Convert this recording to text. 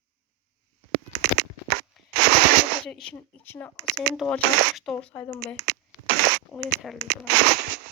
Arkadaşlar, işin içine senin doğacağın taş doğursaydım be. O yeterliydi bana.